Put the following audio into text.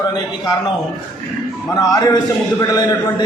కారణం మన ఆర్యవైశ్య ముద్దుబిడ్డలైనటువంటి.